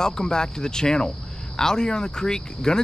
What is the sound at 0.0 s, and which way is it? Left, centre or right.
Speech, centre.